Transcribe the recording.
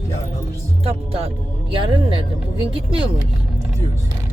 Yarın alırız. Tapta yarın nerede? Bugün gitmiyor muyuz? Gidiyoruz.